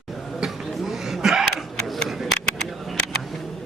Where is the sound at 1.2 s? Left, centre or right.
Centre.